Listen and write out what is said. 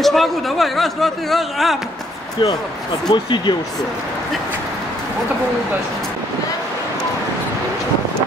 Не смогу, давай, раз, два, три, раз, а! Все, отпусти девушку. Это было удачно.